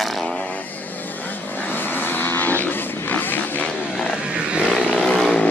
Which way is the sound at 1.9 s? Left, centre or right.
Left.